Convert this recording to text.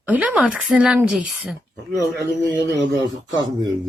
Öyle mi, artık sinirlenmeyeceksin? Ya elimin yeri kadar artık kalkmıyorum.